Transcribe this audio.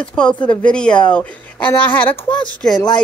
Posted a video and I had a question.